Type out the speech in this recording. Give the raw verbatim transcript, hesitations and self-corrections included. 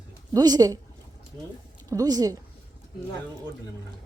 দুইছে দুইছে। ওঠে না মনে হয়।